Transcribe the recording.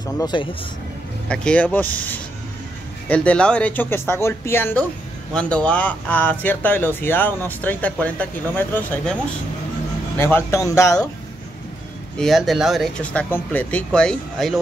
Son los ejes. Aquí vemos el del lado derecho que está golpeando cuando va a cierta velocidad, unos 30, 40 kilómetros. Ahí vemos, le falta un dado. Y el del lado derecho está completico ahí. Ahí lo